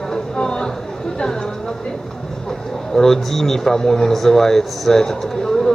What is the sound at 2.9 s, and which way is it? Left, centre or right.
Speech, centre.